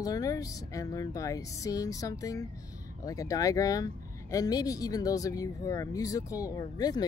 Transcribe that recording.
Learners and learn by seeing something like a diagram, and maybe even those of you who are musical or rhythmic.